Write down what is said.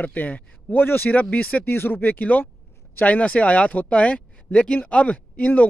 करते हैं। वो जो सिरप 20 से 30 रुपये किलो चाइना से आयात होता है, लेकिन अब इन लोगों।